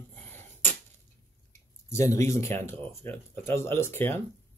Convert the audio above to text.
Ist ja ein Riesenkern drauf. Ja, das ist alles Kern.